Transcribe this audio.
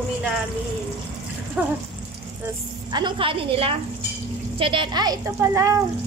Namin. Tapos, anong kanin nila? Chaden, ah, ito pala.